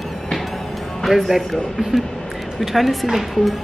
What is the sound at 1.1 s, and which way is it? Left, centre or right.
Speech, centre.